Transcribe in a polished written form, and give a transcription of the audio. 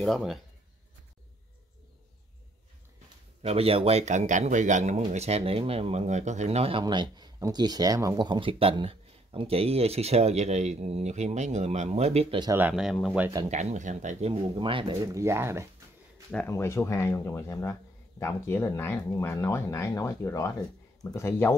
Đó mọi người. Rồi bây giờ quay cận cảnh, quay gần nè mọi người xem để mọi người có thể nói ông này ông chia sẻ mà ông cũng không thiệt tình, ông chỉ sơ sơ vậy rồi nhiều khi mấy người mà mới biết là sao làm đây. Em quay cận cảnh mà xem, tại chế mua cái máy để lên cái giá ở đây đó, em quay số 2 luôn cho mọi người xem đó. Cộng chỉ lên nãy nè, nhưng mà nói hồi nãy nói chưa rõ thì mình có thể giấu.